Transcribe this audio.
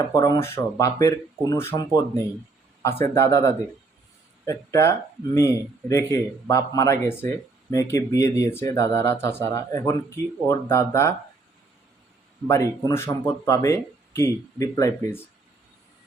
পরামর্শ, বাপের কোনো সম্পদ নেই, আছে দাদা দাদির। একটা মেয়ে রেখে বাপ মারা গেছে, মেয়েকে বিয়ে দিয়েছে দাদারা চাচারা। এখন কি ওর দাদা বাড়ি কোনো সম্পদ পাবে কি? Reply please.